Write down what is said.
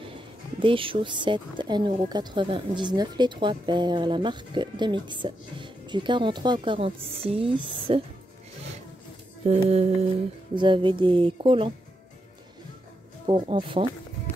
Des chaussettes 1,99 € les 3 paires, la marque Demix, du 43 au 46. Vous avez des collants pour enfants.